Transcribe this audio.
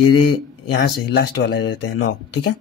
ये यहाँ से लास्ट वाला लेते हैं 9, ठीक है।